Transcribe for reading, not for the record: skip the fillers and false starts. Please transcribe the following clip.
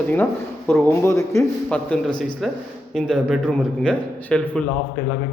பார்த்திங்கன்னா ஒரு 9க்கு 10ன்ற சைஸில் இந்த பெட்ரூம் இருக்குங்க. ஷெல்ஃபு, லாஃப்ட் எல்லாமே.